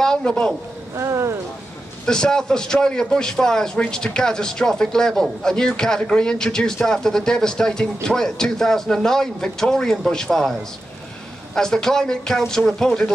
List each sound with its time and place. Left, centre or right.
0.0 s a man's voice: centre
0.9 s a sound: right
2.0 s a man's voice: centre